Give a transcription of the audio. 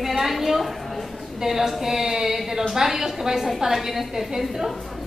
Primer año de los varios que vais a estar aquí en este centro.